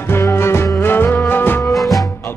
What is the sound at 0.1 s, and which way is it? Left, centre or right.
Music, left.